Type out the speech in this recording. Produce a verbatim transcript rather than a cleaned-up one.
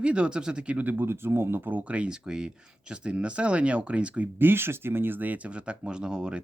Відео, це все-таки люди будуть з умовно проукраїнської частини населення, української більшості, мені здається, вже так можна говорити.